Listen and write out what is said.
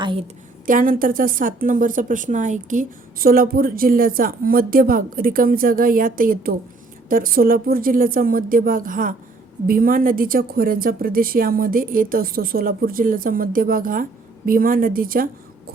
आहेत. त्यानंतरचा 7 नंबरचा प्रश्न आहे की सोलापूर जिल्ह्याचा मध्यभाग रिकामी जागा यात येतो. तर सोलापूर जिल्ह्याचा मध्यभाग हा भीमा नदीच्या खोऱ्यांचा प्रदेश यामध्ये येत असतो. सोलापूर जिल्ह्याचा मध्यभाग हा भीमा नदीच्या.